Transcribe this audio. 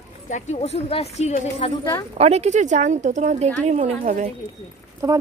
চারটি ওষুধ গাছ ছিল সেই সাধুটা অনেক কিছু জানতো, তোমার দেখলেই মনে হবে। তোমার।